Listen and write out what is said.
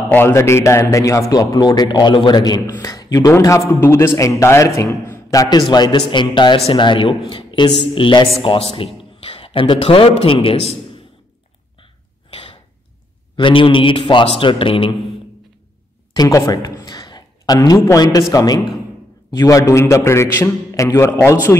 All the data and then you have to upload it all over again. You don't have to do this entire thing. That is why this entire scenario is less costly. And the third thing is when you need faster training. Think of it. A new point is coming, you are doing the prediction and you are also